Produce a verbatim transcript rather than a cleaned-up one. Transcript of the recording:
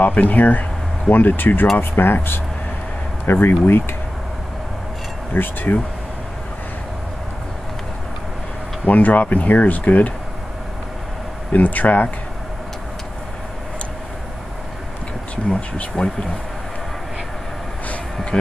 Drop in here, one to two drops max every week. There's two. One drop in here is good. In the track. Got too much, just wipe it up. Okay.